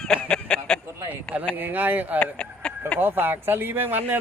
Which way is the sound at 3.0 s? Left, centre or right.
Right.